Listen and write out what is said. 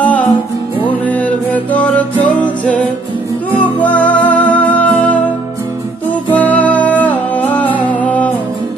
মনের ভেতর চলছে তুফান, তুফান।